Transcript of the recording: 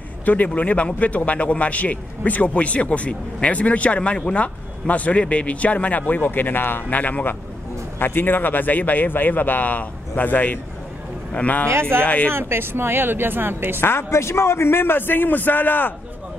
Todéboulonner bango mpe tokobanda komarcher puisque opposition ekofi. Nayebisi bino, Charman kuna masolo ebebi. Charman aboyi kokende na Lamuka, atindi kaka bazali baeva eva bazali. Empêchement, ye alobi aza empêchement. Empêchement wapi? Mbemba asengi mosala.